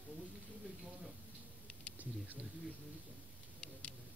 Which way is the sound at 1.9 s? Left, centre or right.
Right.